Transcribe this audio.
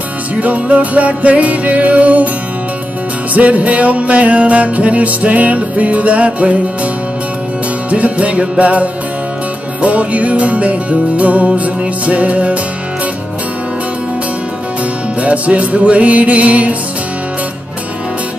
'Cause you don't look like they do. I said, hell man, how can you stand to feel that way? Did you think about it before you made the rules? And he said, that's just the way it is.